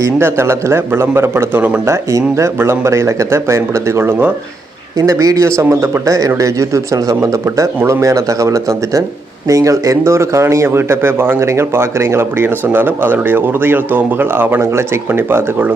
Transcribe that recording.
இந்த தளத்தில் விளம்பரப்படுத்தணும்னா இந்த விளம்பர இலக்கத்தை பயன்படுத்தி கொள்ளுங்க. இந்த வீடியோ சம்மந்தப்பட்ட என்னுடைய யூடியூப் சேனல் சம்மந்தப்பட்ட முழுமையான தகவலை தந்துட்டேன். நீங்கள் எந்த ஒரு காணியை வீட்டை போய் வாங்குறீங்க பார்க்குறீங்க அப்படின்னு சொன்னாலும் அதனுடைய உறுதியல் தோம்புகள் ஆவணங்களை செக் பண்ணி பார்த்துக்கொள்ளுங்க.